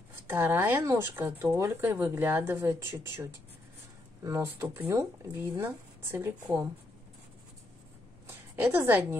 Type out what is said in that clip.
Вторая ножка только выглядывает чуть-чуть, но ступню видно целиком. Это задний.